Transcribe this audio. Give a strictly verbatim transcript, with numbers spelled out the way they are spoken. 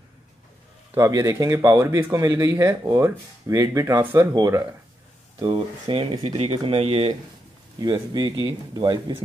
तो आप ये देखेंगे पावर भी इसको मिल गई है और वेट भी ट्रांसफ़र हो रहा है। तो सेम इसी तरीके से मैं ये U S B की डिवाइस भी।